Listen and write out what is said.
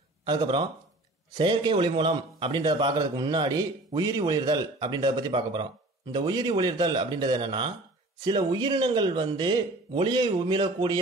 அதுக்கப்புறம் செயற்கை ஒளி மூலம் அப்படின்றத பார்க்கறதுக்கு முன்னாடி உயிரி ஒளிர்தல் அப்படின்றத பற்றி பார்க்க போகிறோம். இந்த உயிரி ஒளிர்தல் அப்படின்றது என்னன்னா, சில உயிரினங்கள் வந்து ஒளியை உமிழக்கூடிய